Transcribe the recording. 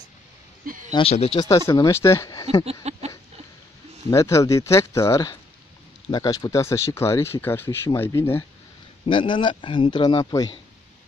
Așa, deci asta se numește metal detector. Dacă aș putea să și clarific, ar fi și mai bine. Ne, ne, ne, intră înapoi.